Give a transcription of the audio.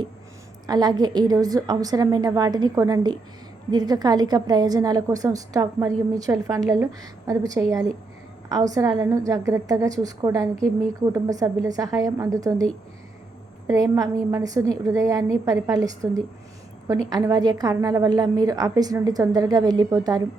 అలాగే ఈరోజు అవసరమైన వాటిని కొనండి. దీర్ఘకాలిక ప్రయోజనాల కోసం స్టాక్ మరియు మ్యూచువల్ ఫండ్లలో మదుపు చేయాలి. అవసరాలను జాగ్రత్తగా చూసుకోవడానికి మీ కుటుంబ సభ్యుల సహాయం అందుతుంది. ప్రేమ మీ మనసుని, హృదయాన్ని పరిపాలిస్తుంది. కొన్ని అనివార్య కారణాల వల్ల మీరు ఆఫీస్ నుండి తొందరగా వెళ్ళిపోతారు.